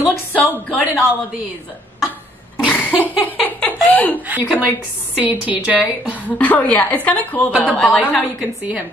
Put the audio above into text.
You look so good in all of these. You can like see TJ. Oh yeah, it's kind of cool though. I like how you can see him.